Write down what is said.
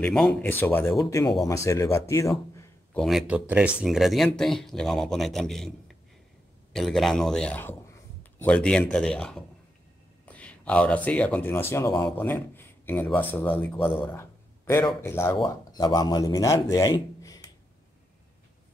Limón, eso va de último. Vamos a hacerle batido con estos tres ingredientes. Le vamos a poner también el grano de ajo o el diente de ajo. Ahora sí, a continuación lo vamos a poner en el vaso de la licuadora. Pero el agua la vamos a eliminar de ahí.